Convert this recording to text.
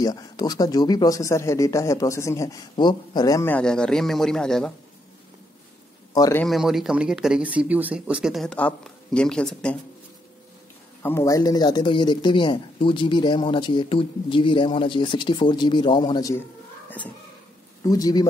तो उसका जो भी प्रोसेसर है, डेटा है, प्रोसेसिंग है, वो रैम में आ जाएगा, रैम मेमोरी में आ जाएगा और RAM memory communicate करेगी CPU से, उसके तहत आप गेम खेल सकते हैं। हम मोबाइल लेने जाते हैं तो ये देखते भी हैं 2 GB RAM होना चाहिए, 2 GB RAM होना चाहिए, 64 GB ROM होना चाहिए, ऐसे 2 GB।